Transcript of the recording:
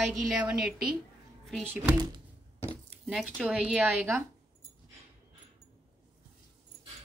आएगी 1180 free shipping. Next जो है ये आएगा।